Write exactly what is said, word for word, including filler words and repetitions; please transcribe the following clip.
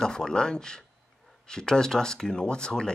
Her for lunch. She tries to ask you, you know, what's the whole.